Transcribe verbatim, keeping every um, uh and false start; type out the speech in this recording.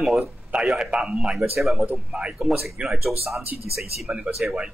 我大約係百五萬個車位我都唔買，咁我情願係租三千至四千蚊一個車位。